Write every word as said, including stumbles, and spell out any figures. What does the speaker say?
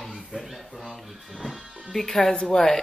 You better not put it on YouTube. Because what?